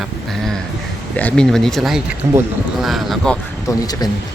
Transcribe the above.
เดี๋ยวแอดมินวันนี้จะไล่จากข้างบนลงข้างล่าง แล้วก็ตรงนี้จะเป็น